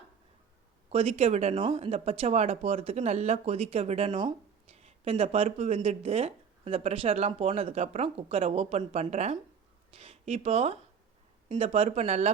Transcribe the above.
கொதிக்க விடணும். இந்த பச்சை வாடை போகிறதுக்கு நல்லா கொதிக்க விடணும். இப்போ இந்த பருப்பு வெந்துடுது. அந்த ப்ரெஷர்லாம் போனதுக்கப்புறம் குக்கரை ஓப்பன் பண்ணுறேன். இப்போது இந்த பருப்பை நல்லா